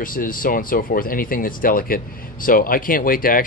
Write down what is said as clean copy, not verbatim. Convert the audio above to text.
So on and so forth, anything that's delicate. So I can't wait to actually